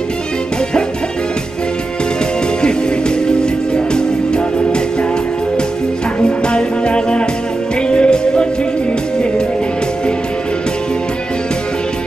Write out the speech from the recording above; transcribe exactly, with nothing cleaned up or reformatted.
상팔자가 되어줄 텐데.